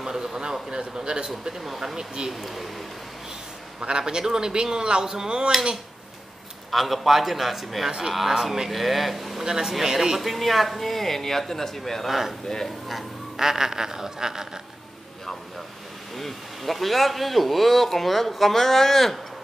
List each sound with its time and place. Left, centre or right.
0.0 s a man's voice: centre
1.6 s speech: centre
2.0 s speech: centre
2.3 s speech: centre
3.8 s speech: right
6.7 s speech: centre
8.4 s speech: centre
8.6 s speech: centre
9.4 s speech: centre
13.4 s speech: centre
16.2 s speech: centre